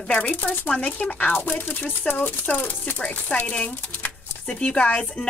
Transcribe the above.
The very first one they came out with, which was so, so super exciting. So if you guys know